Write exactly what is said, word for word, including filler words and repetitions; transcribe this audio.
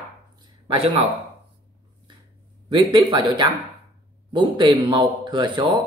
Bài số một, viết tiếp vào chỗ chấm. Muốn tìm một thừa số.